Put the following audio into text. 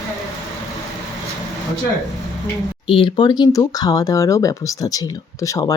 এরপর কিন্তু খাওয়া দাওয়ারও ব্যবস্থা ছিল, তো সবার।